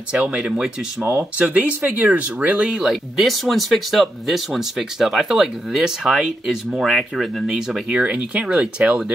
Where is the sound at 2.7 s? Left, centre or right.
Centre.